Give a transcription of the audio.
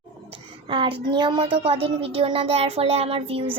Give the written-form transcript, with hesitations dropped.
আর নিয়মিত কদিন ভিডিও না দেওয়ার ফলে আমার ভিউজ।